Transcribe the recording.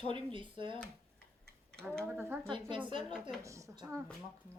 절임도 있어요. 아, 밥에다 살짝 얘 그냥 찍어 맛있어. 샐러드에 먹자. 이만큼만.